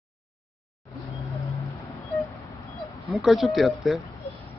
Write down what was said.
もう一回ちょっとやって。